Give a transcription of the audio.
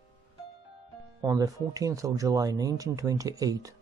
On the 14th of July 1928,